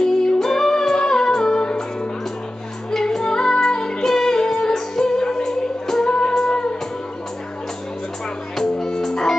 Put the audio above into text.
The night gives freedom.